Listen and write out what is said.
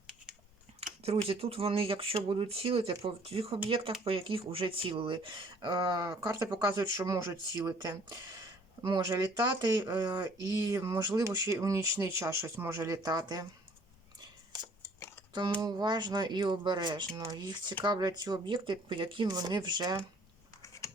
Друзі, тут вони, якщо будуть цілити по тих об'єктах, по яких вже цілили. Карти показують, що можуть цілити. Може літати, і, можливо, ще й у нічний час щось може літати. Тому уважно і обережно. Їх цікавлять ті об'єкти, по яким вони вже.